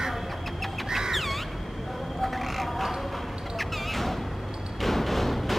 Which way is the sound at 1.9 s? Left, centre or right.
Centre.